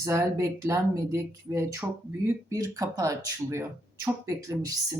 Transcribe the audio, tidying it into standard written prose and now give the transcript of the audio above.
Güzel, beklenmedik ve çok büyük bir kapı açılıyor. Çok beklemişsiniz.